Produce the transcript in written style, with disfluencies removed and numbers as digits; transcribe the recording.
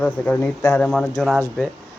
আছে, কারণ ইফতারের মানুষজন আসবে।